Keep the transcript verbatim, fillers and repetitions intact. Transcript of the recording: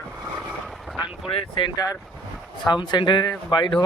খানপুরের centre, sound সেন্টারে বাড়ি ঢোকা।